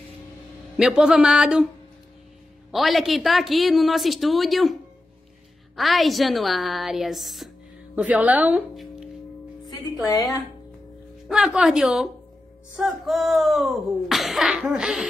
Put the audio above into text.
Meu povo amado, olha quem tá aqui no nosso estúdio. Ai, Januárias. No violão, Cidcleia. No acordeon, Socorro!